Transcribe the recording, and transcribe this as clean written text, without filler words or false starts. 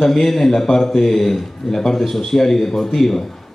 También en la parte social y deportiva.